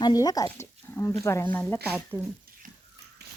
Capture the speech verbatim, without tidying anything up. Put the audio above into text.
നല്ല കാറ്റ്, നമുക്ക് പറയാം, നല്ല കാറ്റ്.